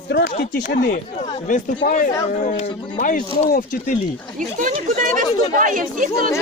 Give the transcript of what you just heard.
Трошки тишини. Виступає, мають слово вчителі. Ніхто нікуди не виступає, всі.